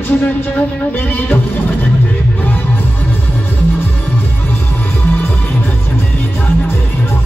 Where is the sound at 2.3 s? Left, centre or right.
Left.